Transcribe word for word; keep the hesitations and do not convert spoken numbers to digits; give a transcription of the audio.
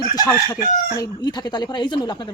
একটু সাহস থাকে, মানে ই থাকে, তাহলে পরে এই জন্য হলো আপনাদের।